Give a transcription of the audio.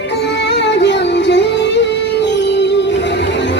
Kavyanjali.